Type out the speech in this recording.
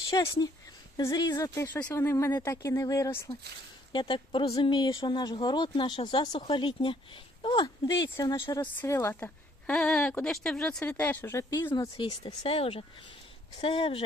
Щасні зрізати, щось вони в мене так і не виросли. Я так розумію, що наш город, наша засуха літня. О, дивіться, вона ще розцвіла та. Куди ж ти вже цвітеш? Уже пізно цвісти, все вже. Все вже.